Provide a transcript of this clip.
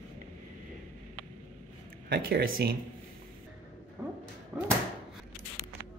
Hi, Kerosene.